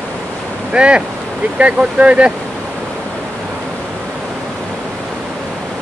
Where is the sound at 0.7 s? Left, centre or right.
Right.